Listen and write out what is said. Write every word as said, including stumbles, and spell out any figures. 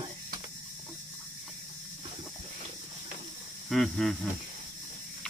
Hmm hmm hmm.